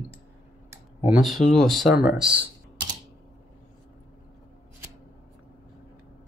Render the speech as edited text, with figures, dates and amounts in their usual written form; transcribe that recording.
我们输入 service。